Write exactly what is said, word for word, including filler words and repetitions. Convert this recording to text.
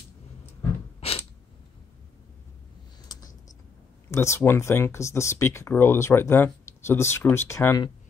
That's one thing, 'cause the speaker grill is right there, so the screws can